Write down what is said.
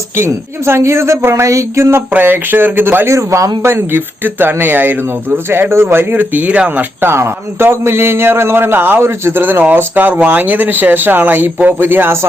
King. സംഗീതത്തെ പ്രണയിക്കുന്ന പ്രേക്ഷകർക്ക് ഇത് വലിയൊരു വമ്പൻ ഗിഫ്റ്റ് തന്നെയായിരുന്നു. തീർച്ചയായിട്ടും ഇത് വലിയൊരു തീരാ നഷ്ടമാണ്. ഡോഗ് മില്യനിയർ എന്ന് പറയുന്ന ആ ഒരു ചിത്രത്തിന് ഓസ്കാർ വാങ്ങിയതിനു ശേഷമാണ് ഈ പോപ്പ് ഇതിഹാസം.